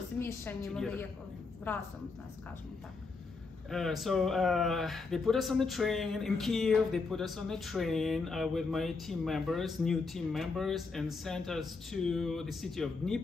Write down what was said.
Змішані вони як разом, скажімо так. So they put us on the train in Kiev. They put us on the train with my team members, new team members, and sent us to the city of Dnipro.